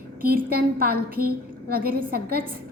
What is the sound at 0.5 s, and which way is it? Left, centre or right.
A woman's voice, right.